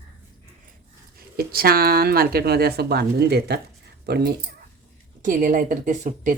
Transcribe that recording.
हे छान मार्केटमध्ये असं बांधून देतात, पण मी केलेलं आहे तर ते सुट्टे.